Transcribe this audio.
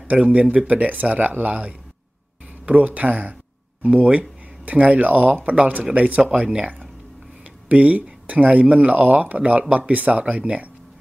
ត្រូវមានវិប្បដិសារៈឡើយ ព្រោះថា 1 ថ្ងៃល្អផ្ដល់សេចក្តីសុខឲ្យអ្នក 2 ថ្ងៃមិនល្អផ្ដល់បទពិសោធន៍ឲ្យអ្នក។